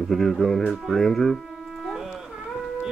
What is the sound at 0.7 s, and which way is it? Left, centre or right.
Music, centre.